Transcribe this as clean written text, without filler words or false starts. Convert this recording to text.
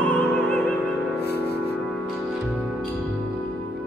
(no speech)